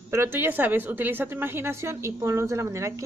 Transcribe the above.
Pero tú ya sabes, utiliza tu imaginación y ponlos de la manera que